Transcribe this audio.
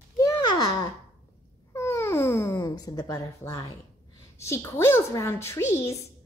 Yeah. Said the butterfly. She coils round trees.